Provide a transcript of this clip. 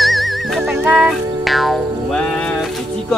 Koj pais nqa. Mus mas kuv txib koj.